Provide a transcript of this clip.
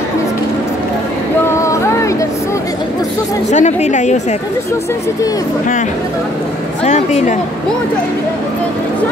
Yeah, hey, that's so sensitive. Saan ang pila, Yusef? That is so sensitive. Ha? Saan ang pila?